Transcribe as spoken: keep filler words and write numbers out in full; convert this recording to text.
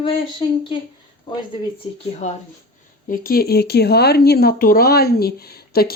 Вишеньки. Ось дивіться, які гарні. Які, які гарні, натуральні такі.